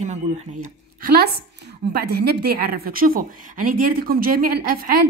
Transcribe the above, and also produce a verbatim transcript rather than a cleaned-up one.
كما نقولوا حنايا. خلاص، ومن بعد هنا بدا يعرف لك. شوفوا، أنا دايرت لكم جميع الأفعال.